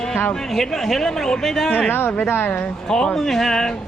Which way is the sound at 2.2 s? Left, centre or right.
Left.